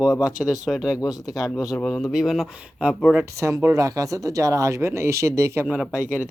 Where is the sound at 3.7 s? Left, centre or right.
Right.